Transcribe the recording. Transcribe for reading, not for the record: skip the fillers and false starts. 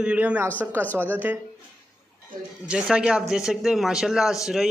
Video में आप सबका स्वागत है। जैसा कि आप देख सकते हैं माशाल्लाह सुरई।